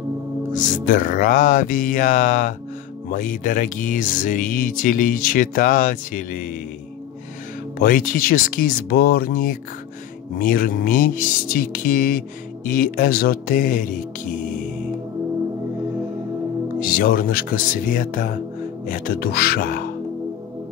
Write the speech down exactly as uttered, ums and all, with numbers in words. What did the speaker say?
Здравия, мои дорогие зрители и читатели! Поэтический сборник «Мир мистики и эзотерики». Зернышко света — это душа.